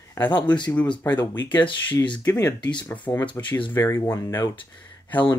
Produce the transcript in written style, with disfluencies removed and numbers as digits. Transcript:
And I thought Lucy Liu was probably the weakest. She's giving a decent performance, but she is very one note. Helen